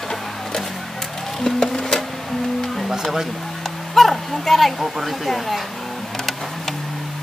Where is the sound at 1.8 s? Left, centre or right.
Centre.